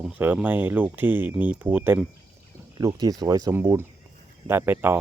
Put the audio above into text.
งเสริมให้ลูกที่มีภูเต็ม ลูกที่สวยสมบูรณ์ ได้ไปต่อ